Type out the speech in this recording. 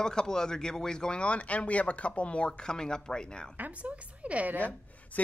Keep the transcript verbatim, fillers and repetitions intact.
Have a couple of other giveaways going on, and we have a couple more coming up right now. I'm so excited. Yep.